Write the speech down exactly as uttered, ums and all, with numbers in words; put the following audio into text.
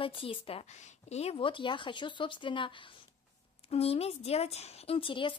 Золотистая. И вот я хочу, собственно, ними сделать интересный.